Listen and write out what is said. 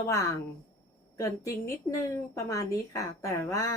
ว่างเกินจริงนิดนึงประมาณนี้ค่ะ แต่ว่า